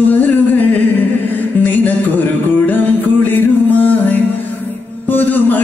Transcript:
ചുവരുകൾ നിനക്കൊരു കുടം കുളിരുമായി പുതുമ.